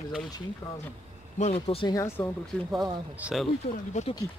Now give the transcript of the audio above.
Eu tinha em casa. Mano, eu tô sem reação, tô conseguindo falar. Cê é louco. Ui, caralho, bateu aqui.